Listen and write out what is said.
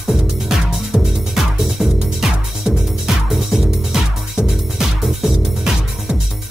(no speech)